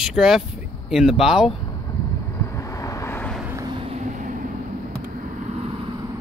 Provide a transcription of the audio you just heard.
Graph in the bow.